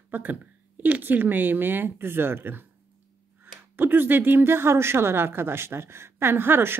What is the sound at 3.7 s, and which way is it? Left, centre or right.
A woman's voice, right.